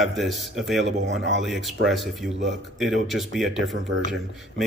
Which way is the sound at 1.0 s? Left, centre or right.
Right.